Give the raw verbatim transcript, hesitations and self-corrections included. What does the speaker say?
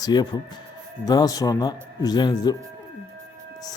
Yapıp daha sonra üzerinizde.